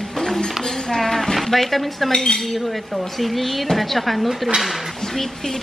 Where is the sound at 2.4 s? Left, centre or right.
Centre.